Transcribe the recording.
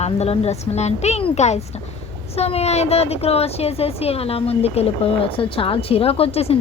అందులో రసమలై అంటే ఇంకా ఇష్టం. సో మేమైతే అది క్రాస్ చేసేసి అలా ముందుకు వెళ్ళిపోయాం. సో చాలా చిరాకు వచ్చేసింది.